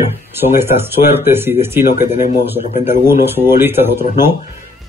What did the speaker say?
Son estas suertes y destinos que tenemos de repente algunos futbolistas, otros no.